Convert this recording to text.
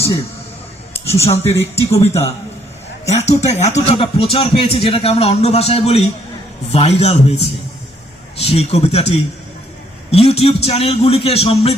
সুশান্তের একটি কবিতা এতটা এতটা প্রচার পেয়েছে, যেটাকে আমরা অন্য ভাষায় বলি ভাইরাল হয়েছে। সেই কবিতাটি ইউটিউব চ্যানেলগুলিকে সমৃদ্ধ।